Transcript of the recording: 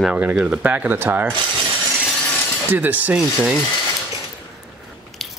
Now we're going to go to the back of the tire, do the same thing.